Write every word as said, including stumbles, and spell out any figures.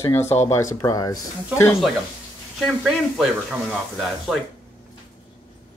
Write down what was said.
Us all by surprise. It's almost like a champagne flavor coming off of that. It's like.